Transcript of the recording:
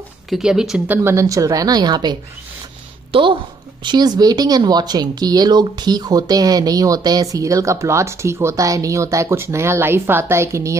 क्योंकि अभी चिंतन मनन चल रहा है ना यहाँ पे, तो she is waiting and watching कि ये लोग ठीक होते हैं नहीं होते हैं, सीरियल का प्लॉट ठीक होता है नहीं होता है, कुछ नया लाइफ आता है कि नहीं।